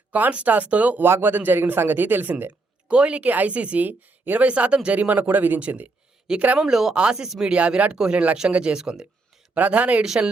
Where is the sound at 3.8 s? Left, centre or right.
Right.